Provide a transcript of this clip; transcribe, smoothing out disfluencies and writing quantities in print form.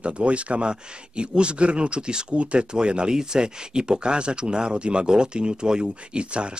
Nad vojskama i uzgrnut ću ti skute tvoje na lice i pokazat ću narodima golotinju tvoju i car.